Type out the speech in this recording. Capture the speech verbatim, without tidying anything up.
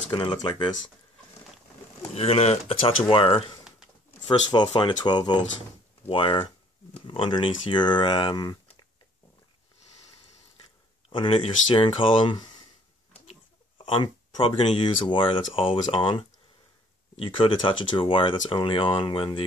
It's gonna look like this. You're gonna attach a wire. First of all, find a twelve volt wire underneath your um, underneath your steering column. I'm probably gonna use a wire that's always on. You could attach it to a wire that's only on when the